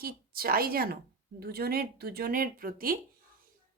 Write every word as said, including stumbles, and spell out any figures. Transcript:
কি চাই জানো? দুজনের দুজনের প্রতি।